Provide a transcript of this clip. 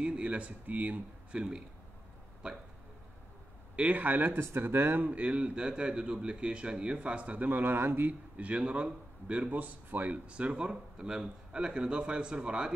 إلى 60%. طيب، إيه حالات استخدام ال data deduplication؟ ينفع استخدمها لو أنا عندي general purpose file server، تمام؟ قال لك ان ده file server عادي.